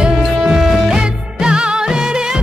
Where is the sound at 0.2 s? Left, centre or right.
Centre.